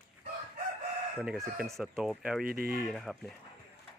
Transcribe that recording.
ตัวนี้ก็สิเป็นสโตฟ LED นะครับนี่